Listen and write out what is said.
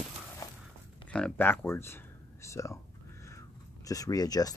Kind of backwards, so just readjust.